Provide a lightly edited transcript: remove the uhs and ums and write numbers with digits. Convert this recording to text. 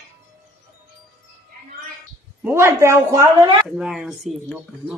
หมูอ้วนไปเอาของแล้วนะ เพิ่นว่าจั่งซี้นกน่ะเนาะ